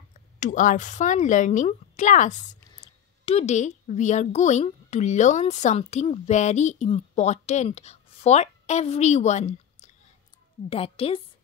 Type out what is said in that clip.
To our fun learning class. Today we are going to learn something very important for everyone. That is